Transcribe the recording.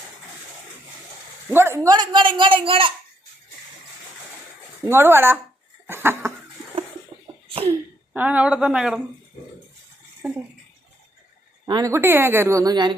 ഇങ്ങോട്ട് ഇങ്ങോട്ട് ഇങ്ങോട്ട് ഇങ്ങോട്ട് ഇങ്ങോട്ട് ഇങ്ങോട്ട് വാടാ. ഞാൻ അവിടെ തന്നെ കിടന്നു. ഞാനിക്കുട്ടി ഞാൻ കയറി വന്നു. ഞാൻ.